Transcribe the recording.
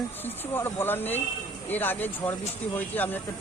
কিছু আর বলার নেই। এর আগে ঝড় বৃষ্টি হয়েছে, আমি একটা।